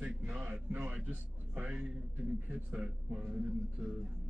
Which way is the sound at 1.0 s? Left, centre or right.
Right.